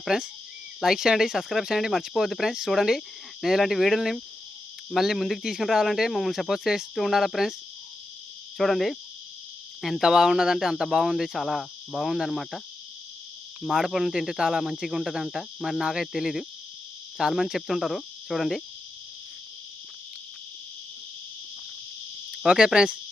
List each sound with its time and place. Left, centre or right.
0.1 s cricket: centre
1.5 s speech: centre
8.5 s speech: centre
10.0 s cricket: centre
10.8 s speech: centre
13.6 s cricket: centre
22.4 s cricket: centre